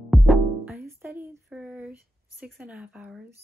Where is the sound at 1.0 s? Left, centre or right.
Centre.